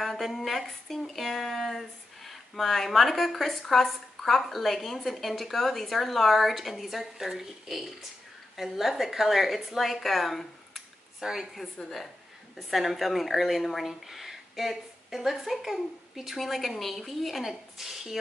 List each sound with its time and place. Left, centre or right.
0.0 s a woman's voice: centre
11.8 s a woman's voice: left
12.5 s a woman's voice: centre